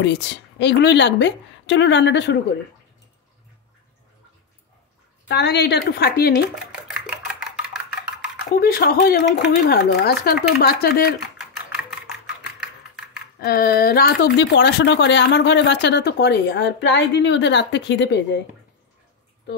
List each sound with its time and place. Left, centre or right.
0.0 s speech: left
5.3 s speech: left
6.5 s dishes: centre
8.5 s speech: left
13.4 s speech: left